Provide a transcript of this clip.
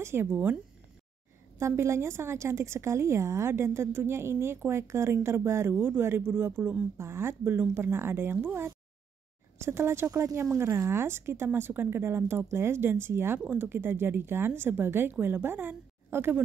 Ya Bun. Tampilannya sangat cantik sekali ya, dan tentunya ini kue kering terbaru 2024, belum pernah ada yang buat. Setelah coklatnya mengeras, kita masukkan ke dalam toples dan siap untuk kita jadikan sebagai kue lebaran. Oke Bun.